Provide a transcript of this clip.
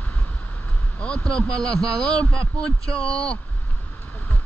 Otro palazador, papucho.